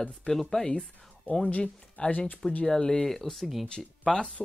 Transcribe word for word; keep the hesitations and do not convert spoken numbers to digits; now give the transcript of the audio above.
Pelo país, onde a gente podia ler o seguinte: passo.